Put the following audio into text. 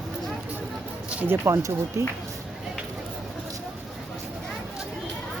এই যে পঞ্চবটী।